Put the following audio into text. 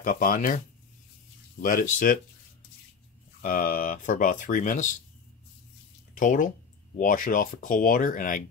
Up on there, let it sit for about 3 minutes total. Wash it off with cold water, and I